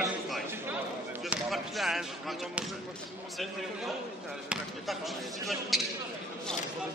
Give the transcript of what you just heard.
Tutaj. Jest.